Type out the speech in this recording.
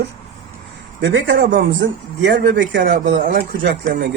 Bebek arabamızın diğer bebek arabaları ana kucaklarına göre